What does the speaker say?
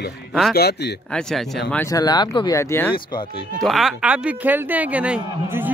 हाँ? इसको आती है। अच्छा, माशाल्लाह, आपको भी आती है? इसको आती है। तो आप भी खेलते हैं कि नहीं? जी।